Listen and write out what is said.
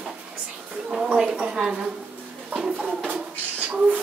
Oh, wait for Hannah.